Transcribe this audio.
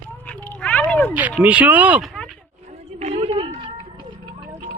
Mishu.